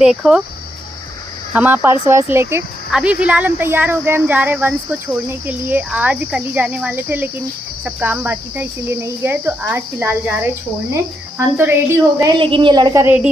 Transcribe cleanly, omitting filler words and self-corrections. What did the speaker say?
देखो हम purse verse लेके अभी फ़िलहाल हम तैयार हो गए, हम जा रहे हैं वंश को छोड़ने के लिए। आज कल ही जाने वाले थे लेकिन सब काम बाकी था इसीलिए नहीं गए, तो आज फ़िलहाल जा रहे छोड़ने। हम तो रेडी हो गए लेकिन ये लड़का रेडी।